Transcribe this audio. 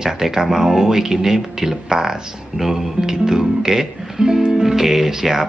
Cah TK mau ikine dilepas. No, gitu. Oke. Oke, siap.